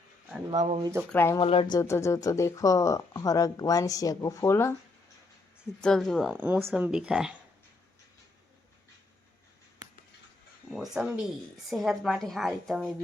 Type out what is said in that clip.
અને મારા મમ્મી તો ક્રાઇમ અલર્ટ જોતો જોતો દેખો હરગવાની શેકો ફોલ. શીતલ જુઓ મોસંબી ખાય. મોસંબી સેહત માટે સારી, તમે બી.